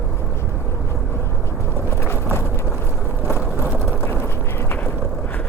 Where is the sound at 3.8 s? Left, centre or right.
Left.